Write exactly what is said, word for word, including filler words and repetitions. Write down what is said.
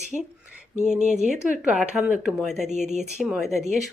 নিয়ে নিয়ে যেহেতু একটু আঠালো, একটু ময়দা দিয়ে দিয়েছি। ময়দা দিয়ে।